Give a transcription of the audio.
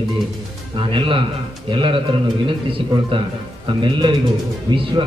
ನಾನೆಲ್ಲ ಎಲ್ಲರ ಹತ್ರನೂ ವಿನಂತಿಸಿಕೊಳ್ತಾ ತಮ್ಮೆಲ್ಲರಿಗೂ ವಿಶ್ವ.